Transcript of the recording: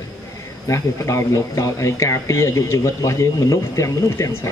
ណាវាផ្ដល់លោកផ្ដល់អីការពារអាយុជីវិតរបស់យើងមនុស្សទាំងមនុស្សទាំងសត្វ។